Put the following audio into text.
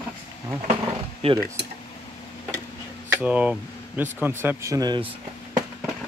Here it is. So misconception is